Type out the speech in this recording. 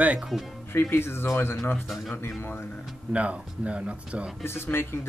Very cool. 3 pieces is always enough though, you don't need more than that. No, no, not at all. This is making